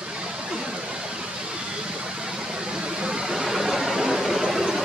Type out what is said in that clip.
(no speech)